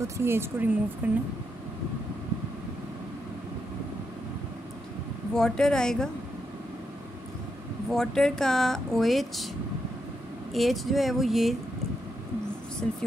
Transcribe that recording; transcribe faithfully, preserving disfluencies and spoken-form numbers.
Three H को remove करना है। वाटर आएगा, वाटर का O H H जो है वो ये सल्फ्यूरिक।